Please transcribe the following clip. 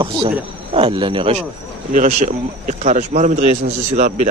Xzar. La, nniɣ-ac, iqqar-ac, marra min d ɣa yasen zi Sidi Ṛebbi.